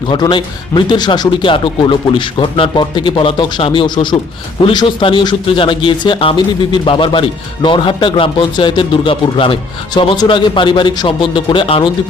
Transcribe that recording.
ঘটনায় মৃতের শাশুড়িকে আটক করল পুলিশ। ঘটনার পর থেকে পলাতক স্বামী ও শ্বশুর। পুলিশ ও স্থানীয় সূত্রে জানা গিয়েছে, আমিনী বিবির বাবার বাড়ি নরহাট্টা গ্রাম পঞ্চায়েতের দুর্গাপুর গ্রামে। 6 বছর আগে পারিবারিক সম্বন্ধ করে আনন্দীপুর।